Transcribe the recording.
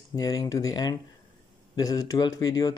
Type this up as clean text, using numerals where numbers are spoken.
Nearing to the end. This is the 12th video.